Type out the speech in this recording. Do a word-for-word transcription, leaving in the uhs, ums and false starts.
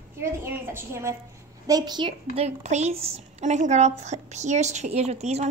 Here are the earrings that she came with. They pier the place American Girl pierced her ears with these ones.